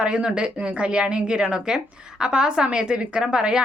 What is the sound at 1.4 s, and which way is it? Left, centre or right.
Speech, centre.